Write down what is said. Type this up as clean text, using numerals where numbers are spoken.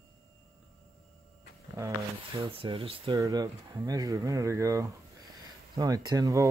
Alright, so let's see, I just stirred it up. I measured a minute ago. It's only 10 volts.